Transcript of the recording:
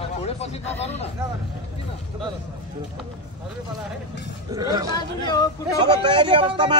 अब तयारी अवस्थामा।